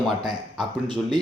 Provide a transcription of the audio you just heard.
மாட்டேன் அப்படின்னு சொல்லி.